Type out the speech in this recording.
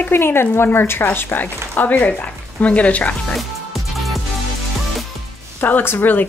We need one more trash bag. I'll be right back. I'm gonna get a trash bag. That looks really